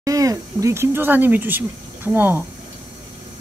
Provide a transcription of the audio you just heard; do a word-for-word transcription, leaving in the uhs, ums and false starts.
우리 김조사님이 주신 붕어.